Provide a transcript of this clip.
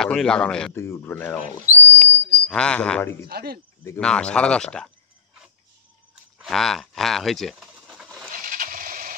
এখনই লাগানো যাবে। থেকে উঠবে না এরকম অবস্থা। হ্যাঁ হ্যাঁ, না 10:30। হ্যাঁ হ্যাঁ হয়েছে।